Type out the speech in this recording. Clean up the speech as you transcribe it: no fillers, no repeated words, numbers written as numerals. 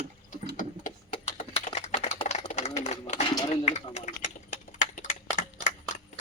నరేందర్ సన్మానం.